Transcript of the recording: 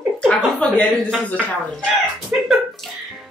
I keep forgetting this is a challenge.